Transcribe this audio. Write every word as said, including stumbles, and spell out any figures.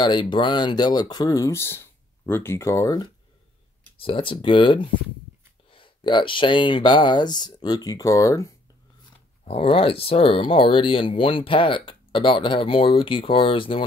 Got a Brian Dela Cruz rookie card. So that's a good. Got Shane Baz rookie card. All right, sir. I'm already in one pack, about to have more rookie cards than when